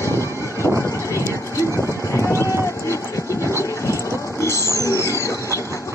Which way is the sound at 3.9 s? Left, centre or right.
Left.